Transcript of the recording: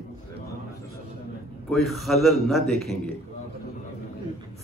कोई खलल न देखेंगे।